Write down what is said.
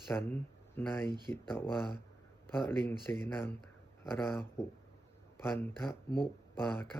Sannayhitvā baliṃ senaṃ rāhubhaddamupāgamuṃ,